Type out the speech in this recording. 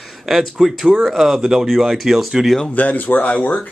That's a quick tour of the WITL studio. That is where I work.